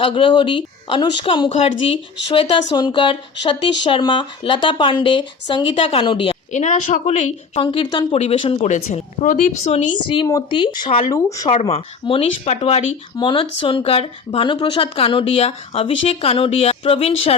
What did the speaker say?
অগ্রহরী, অনুষ্কা মুখার্জি, শ্বেতা সোনকার, সতীশ শর্মা, লতা পান্ডে, সঙ্গীতা কানোডিয়া। এনারা সকলেই সংকীর্তন পরিবেশন করেছেন। প্রদীপ সোনি, শ্রীমতী শালু শর্মা, মনীষ পাটোয়ারি, মনোজ সোনকার, ভানুপ্রসাদ কানোডিয়া, অভিষেক কানোডিয়া, প্রবীণ।